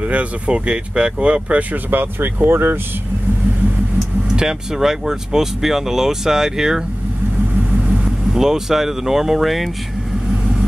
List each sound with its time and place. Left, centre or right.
0.0 s speech: right
4.4 s speech: centre